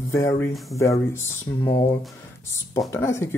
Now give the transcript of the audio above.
Very, very small spot. And I think you